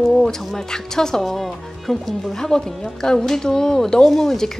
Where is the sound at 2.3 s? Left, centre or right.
Centre.